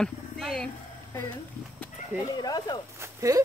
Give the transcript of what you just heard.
Sí. Peligroso. ¿Sí?